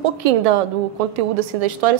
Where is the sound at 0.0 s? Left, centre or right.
Right.